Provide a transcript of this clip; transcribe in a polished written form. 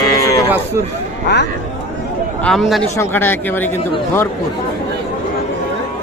ছোট ছোট বাছুর আমদানির সংখ্যাটা একেবারে কিন্তু ভরপুর।